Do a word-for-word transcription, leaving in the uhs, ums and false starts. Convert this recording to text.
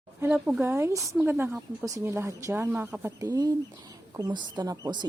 Hello po guys, magandang hapon po sa inyo lahat dyan mga kapatid. Kumusta na po sa